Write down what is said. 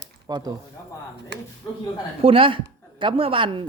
พ่อตัว พูดนะกลับเมื่อบ้าน